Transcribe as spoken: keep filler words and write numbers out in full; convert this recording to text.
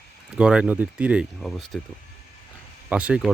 গড়াই নদীর তীরেই অবস্থিত, পাশেই।